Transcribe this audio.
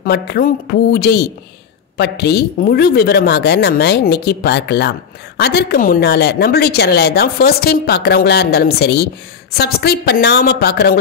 மற்றும் பூஜை பற்றி முழு விவரமாக நம்ம இன்னைக்கு பார்க்கலாம். அதற்கு முன்னால் நம்மளுடைய சேனலை தான் ஃபர்ஸ்ட் டைம் பார்க்குறவங்களா இருந்தாலும் சரி, சப்ஸ்கிரைப் பண்ணாமல் பார்க்குறவங்களா.